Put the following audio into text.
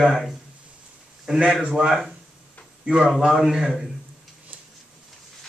God. And that is why you are allowed in heaven.